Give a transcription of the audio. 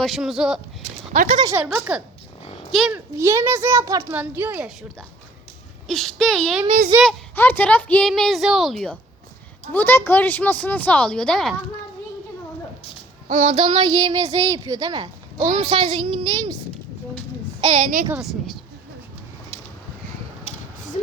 Başımızı. Arkadaşlar bakın. YMZ apartman diyor ya şurada. İşte YMZ, her taraf YMZ oluyor. Bu da karışmasını sağlıyor, değil mi? Adamlar zengin olur. Ama adamlar YMZ yapıyor, değil mi? Oğlum sen zengin değil misin? Zenginiz. Ne kafasını yaşıyorsun?